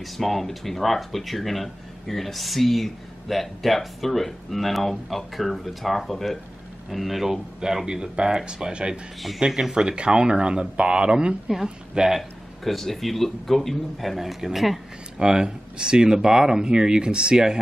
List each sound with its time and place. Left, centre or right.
0.0 s speech: centre
12.2 s speech: centre
15.1 s speech: centre